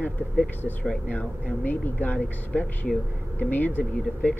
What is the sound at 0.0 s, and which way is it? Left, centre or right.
Speech, left.